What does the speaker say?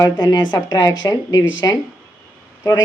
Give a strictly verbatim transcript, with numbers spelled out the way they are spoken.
അതുപോലെ തന്നെ subtraction, division. തുടങ്ങിയ.